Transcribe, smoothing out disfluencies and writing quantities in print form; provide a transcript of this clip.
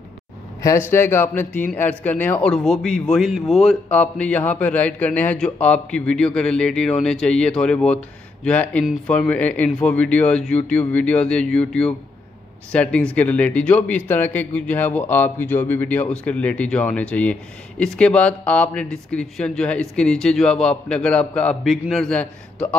Hashtag आपने 3 ads करने हैं और वो भी वही वो आपने यहाँ पर राइट करने हैं जो आपकी वीडियो के रिलेटेड होने चाहिए। थोड़े बहुत जो है info videos, YouTube videos या यूट्यूब सेटिंग्स के रिलेटेड, जो भी इस तरह के कुछ जो है वो आपकी जो भी वीडियो है उसके रिलेटेड जो होने चाहिए। इसके बाद आपने डिस्क्रिप्शन जो है इसके नीचे जो है वो आपने, अगर आप बिगनर्स हैं तो।